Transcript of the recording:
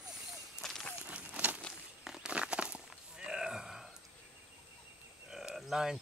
Yeah. 9.